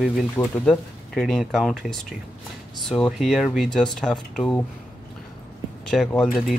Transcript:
We will go to the trading account history. So here we just have to check all the